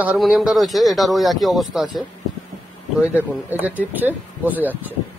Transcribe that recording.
হারমোনিয়ামটা রয়েছে এটার ওই একই অবস্থা আছে। তো এই দেখুন, এই যে টিপছে বসে যাচ্ছে।